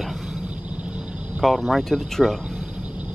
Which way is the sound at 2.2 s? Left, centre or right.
Centre.